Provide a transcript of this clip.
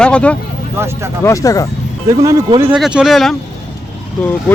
কত? 10 টাকা। 10 টাকা। দেখুন আমি গলি থেকে চলে এলাম, তো।